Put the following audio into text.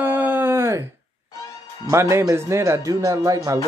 My name is Ned. I do not like my